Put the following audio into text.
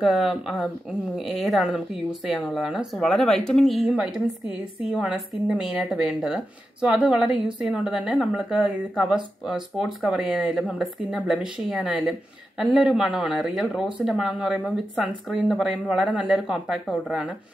ഏതാണ് നമുക്ക് use ചെയ്യാന്നുള്ളതാണ്. So വളരെ വൈറ്റമിൻ ഇയും വൈറ്റമിൻ സിയും ആണ് സ്കിന്നിന് മെയിനായിട്ട് വേണ്ടത്. സോ അത് വളരെ യൂസ് ചെയ്യുന്നതുകൊണ്ട് തന്നെ നമ്മൾക്ക് ഇത് സ്പോട്സ് കവർ ചെയ്യാനായാലും നമ്മുടെ സ്കിന്നെ ബ്ലെമിഷ് ചെയ്യാനായാലും നല്ലൊരു മണമാണ്. റിയൽ റോസിന്റെ മണം എന്ന് പറയുമ്പോൾ വിത്ത് സൺസ്ക്രീൻ എന്ന് പറയുമ്പോൾ വളരെ നല്ലൊരു കോമ്പാക്ട് പൗഡറാണ്.